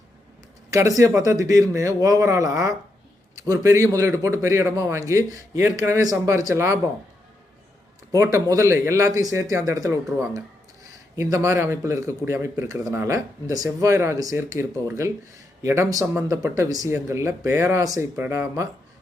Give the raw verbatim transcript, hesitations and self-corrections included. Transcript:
கடைசியாக பார்த்தா திடீர்னு ஓவராலாக ஒரு பெரிய முதலீடு போட்டு பெரிய இடமா வாங்கி ஏற்கனவே சம்பாரித்த லாபம், போட்ட முதல்ல எல்லாத்தையும் சேர்த்து அந்த இடத்துல விட்டுருவாங்க. இந்த மாதிரி அமைப்பில் இருக்கக்கூடிய அமைப்பு இருக்கிறதுனால இந்த செவ்வாய் ராகு சேர்க்கை இருப்பவர்கள் இடம் சம்பந்தப்பட்ட விஷயங்களில் பேராசைப்படாமல்.